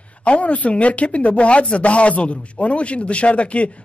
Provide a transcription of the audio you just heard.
Avanos'un merkebinde bu hadise daha az olurmuş. Onun için de dışarıdaki